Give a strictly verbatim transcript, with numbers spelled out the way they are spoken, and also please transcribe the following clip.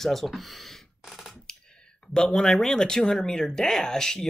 Successful. But when I ran the two hundred meter dash, you